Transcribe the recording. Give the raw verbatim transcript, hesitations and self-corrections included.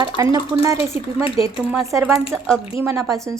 अन्नपूर्णा रेसिपीमध्ये तुम्हा सर्वांचं अगदी मनापासून.